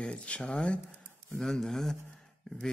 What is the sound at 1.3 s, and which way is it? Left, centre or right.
Speech, centre.